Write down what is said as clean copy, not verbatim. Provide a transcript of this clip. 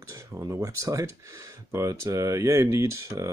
On the website. But yeah, indeed.